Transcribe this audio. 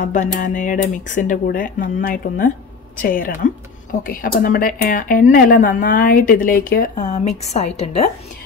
ബനാനയുടെ മിക്സിന്റെ കൂടെ നന്നായിട്ടൊന്ന് ചേരണം. ഓക്കെ, അപ്പോൾ നമ്മുടെ എണ്ണയെല്ലാം നന്നായിട്ട് ഇതിലേക്ക് മിക്സ് ആയിട്ടുണ്ട്.